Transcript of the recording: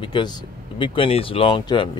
Because Bitcoin is long term.